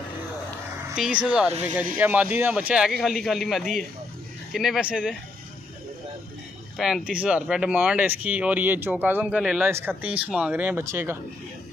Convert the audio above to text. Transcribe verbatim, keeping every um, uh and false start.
तीस हज़ार रुपये का जी। ये मादी का बच्चा है कि खाली खाली मादी है? कितने पैसे दे? पैंतीस हज़ार रुपये डिमांड है इसकी। और ये चौक आज़म का लेला, इसका तीस मांग रहे हैं बच्चे का।